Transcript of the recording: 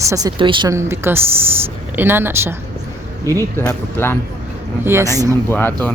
Sa situation because inana siya. You need to have a plan. Yes. Imong buhaton.